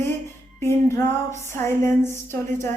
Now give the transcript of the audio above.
Pin drop silence choli jai.